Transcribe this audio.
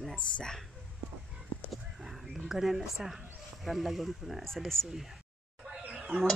Na sa. Duga na sa. Kanlagon ko na sa dason. Amo.